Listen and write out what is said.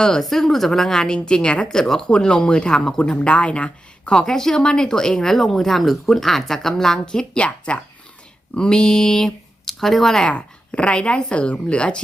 ซึ่งดูจากพลังงานจริงๆอะถ้าเกิดว่าคุณลงมือทำอะคุณทำได้นะ ขอแค่เชื่อมั่นในตัวเองและลงมือทำหรือคุณอาจจะกำลังคิดอยากจะ มีเขาเรียกว่าอะไรอะรายได้เสริมหรืออาชีพ